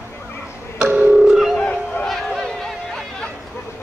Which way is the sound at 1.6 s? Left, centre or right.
Centre.